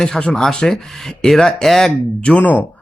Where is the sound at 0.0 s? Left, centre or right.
Centre.